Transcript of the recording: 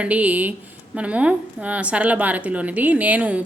మనము సరళ భారతిలోనిది. నేను.